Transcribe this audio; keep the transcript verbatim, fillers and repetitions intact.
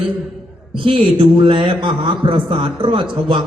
พี่ดูแลมหาปราสาทราชวัง